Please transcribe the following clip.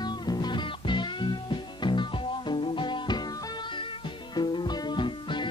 (no speech)